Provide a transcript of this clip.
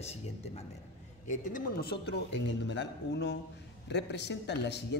Siguiente manera. Tenemos nosotros en el numeral 1, representa la siguiente.